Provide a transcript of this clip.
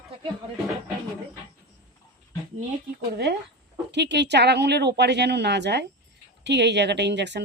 থাকে হাড়ের উপরটাই নেবে, নিয়ে কি করবে, ঠিক এই চার আঙুলের ওপারে যেন না যায়, ঠিক এই জায়গাটা ইঞ্জেকশন।